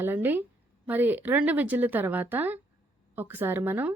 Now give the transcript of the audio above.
మరి 2 విజిల్ల తర్వాత ఒకసారి మనం